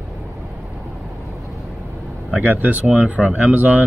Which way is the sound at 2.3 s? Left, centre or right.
Centre.